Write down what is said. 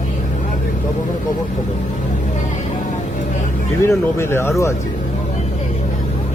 সব ওখানে কবরখানা। বিভিন্ন নোবেলে আরো আছে।